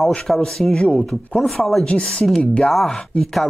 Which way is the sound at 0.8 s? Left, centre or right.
Left.